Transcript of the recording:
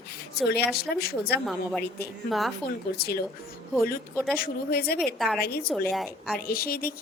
চলে আসলাম সোজা মামা বাড়িতে। মা ফোন করছিল, হলুদ কোটা শুরু হয়ে যাবে, তার আগেই চলে আয়। আর এসেই দেখি।